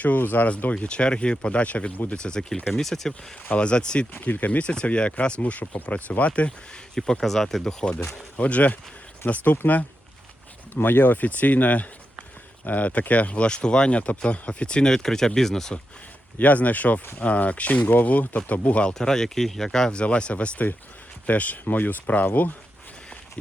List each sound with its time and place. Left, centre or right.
0.2 s speech: left
0.8 s speech: left
2.8 s speech: centre
3.5 s speech: left
4.1 s speech: left
6.9 s speech: centre
7.3 s speech: centre; by 9.6 s left
10.8 s speech: left
14.8 s speech: centre
16.4 s speech: left
18.9 s speech: centre
19.9 s speech: left
21.2 s speech: left
21.6 s speech: left